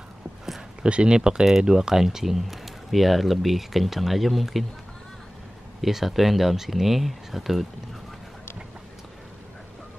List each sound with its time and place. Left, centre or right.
0.8 s speech: right; by 4.6 s centre
5.8 s speech: centre